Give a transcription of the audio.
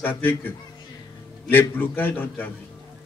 Constater que les blocages dans ta vie.